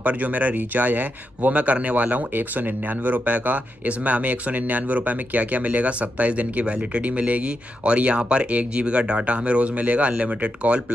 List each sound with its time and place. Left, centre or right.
0.0 s speech: right